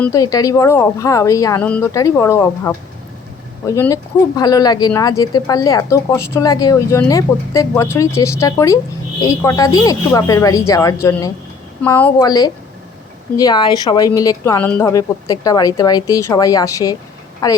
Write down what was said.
তো এটারই বড় অভাব, এই আনন্দটারই বড় অভাব। ওই জন্যে খুব ভালো লাগে, না যেতে পারলে এত কষ্ট লাগে। ওই জন্যে প্রত্যেক বছরই চেষ্টা করি এই কটা দিন একটু বাপের বাড়ি যাওয়ার জন্যে। মাও বলে যে আয় সবাই মিলে একটু আনন্দ হবে, প্রত্যেকটা বাড়িতে বাড়িতেই সবাই আসে। আর।